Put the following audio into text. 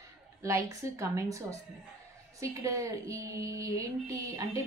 Likes, comments వస్తున్నాయి. So ఇక్కడ ఈ ఏంటి అంటే